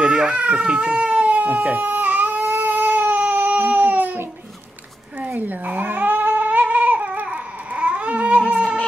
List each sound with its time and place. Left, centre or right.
0.0 s baby cry: centre; by 4.3 s right
5.2 s cat: right